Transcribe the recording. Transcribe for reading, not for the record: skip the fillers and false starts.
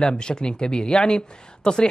بشكل كبير. يعني تصريح.